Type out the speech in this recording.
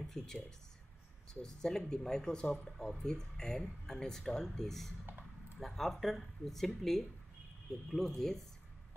Features. So select the Microsoft Office and uninstall this. Now after you simply close this.